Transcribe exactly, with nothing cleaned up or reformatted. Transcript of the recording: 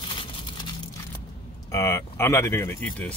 Uh, I'm not even gonna eat this.